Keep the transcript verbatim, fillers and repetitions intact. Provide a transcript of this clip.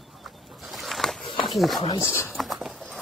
Fucking Christ.